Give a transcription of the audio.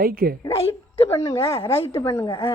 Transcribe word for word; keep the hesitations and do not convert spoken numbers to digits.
Like. Right பண்ணுங்க, right பண்ணுங்க. ஆ.